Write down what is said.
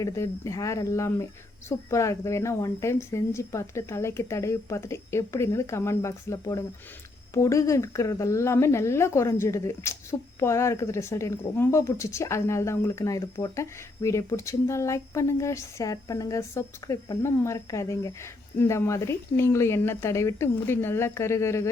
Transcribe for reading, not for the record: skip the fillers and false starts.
Hair எல்லாமே சூப்பராக இருக்குது. வேணால் ஒன் டைம் செஞ்சு பார்த்துட்டு தலைக்கு தடவி பார்த்துட்டு எப்படி இருந்தது கமெண்ட் பாக்ஸில் போடுங்க. பொடுகு இருக்கிறது எல்லாமே நல்லா குறைஞ்சிடுது. சூப்பராக இருக்குது ரிசல்ட். எனக்கு ரொம்ப பிடிச்சிச்சு. அதனால தான் உங்களுக்கு நான் இது போட்டேன். வீடியோ பிடிச்சிருந்தா லைக் பண்ணுங்கள், ஷேர் பண்ணுங்கள், சப்ஸ்கிரைப் பண்ண மறக்காதீங்க. இந்த மாதிரி நீங்களும் எண்ணெய் தடவிட்டு முடி நல்லா கரு கரு.